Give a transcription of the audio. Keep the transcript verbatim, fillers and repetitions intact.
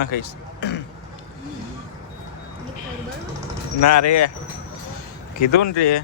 ખાઈશ. ના રે, કીધું ને રે.